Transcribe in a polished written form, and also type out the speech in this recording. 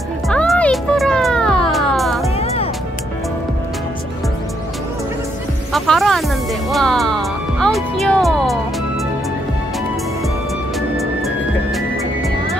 아, 이뻐라. 아, 바로 왔는데. 와. 아우, 귀여워.